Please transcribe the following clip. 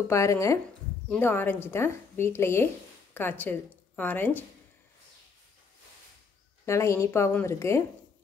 பாருங்கள், இந்த ஆரஞ்சு தான் வீட்டிலையே காய்ச்சல் ஆரஞ்சு. நல்லா இனிப்பாகவும் இருக்குது.